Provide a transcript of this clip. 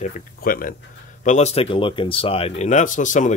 Equipment. But let's take a look inside. And that's some of the